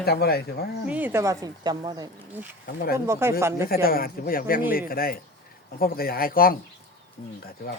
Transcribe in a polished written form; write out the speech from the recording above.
จำบ่ได้สิว่า มีแต่ว่าสิจำบ่ได้ จำบ่ได้ คนบ่เคยฝัน หรือเขาเจ้าอาจจะบ่อยากแบ่งเลขก็ได้บางคนก็อยากให้กล้องก็จะว่า